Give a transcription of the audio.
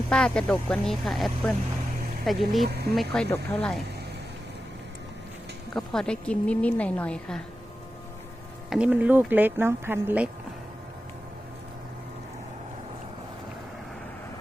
ป้าจะดกกว่านี้ค่ะแอปเปิล แต่อยู่นี่ไม่ค่อยดกเท่าไหร่ ก็พอได้กินนิดๆหน่อยๆค่ะ อันนี้มันลูกเล็กเนาะพันธุ์เล็ก